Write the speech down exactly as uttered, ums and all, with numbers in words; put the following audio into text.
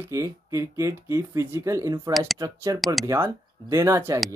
के क्रिकेट की physical infrastructure पर ध्यान देना चाहिए।